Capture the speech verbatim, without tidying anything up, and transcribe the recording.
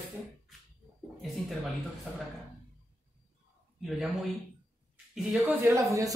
Este, este intervalito que está por acá, y lo llamo i. Y si yo considero la función